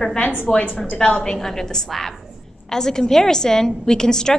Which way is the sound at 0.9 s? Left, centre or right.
Centre.